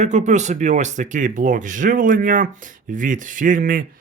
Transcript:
Я купив собі ось такий блок живлення від фірми.